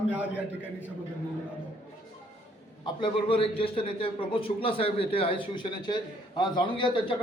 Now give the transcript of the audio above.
आम्ही आज या ठिकाणी सर्वजण निवडून आलो. आपल्याबरोबर एक ज्येष्ठ नेते प्रमोद शुक्ला साहेब येथे आहे शिवसेनेचे. जाणून घ्या त्यांच्याकडे.